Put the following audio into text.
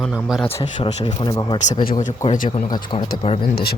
Number আছে, সরাসরি ফোনে বা হোয়াটসঅ্যাপে যোগাযোগ করে যে কোনো কাজ করাতে পারবেন দেশে।